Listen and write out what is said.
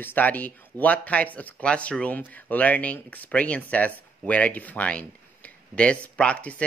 Study what types of classroom learning experiences were defined. These practices.